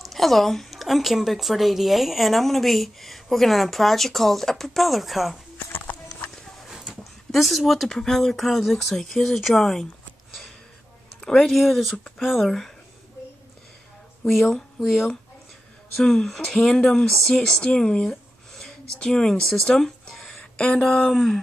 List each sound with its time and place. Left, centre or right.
0.0 s a woman's voice: centre
5.9 s clip-clop: left
6.9 s a sound: centre
8.0 s a woman's voice: centre
11.1 s speech: centre
12.2 s a woman's voice: centre
12.4 s speech: centre
14.2 s a woman's voice: centre
17.4 s speech: centre
20.5 s speech: left
21.1 s a woman's voice: centre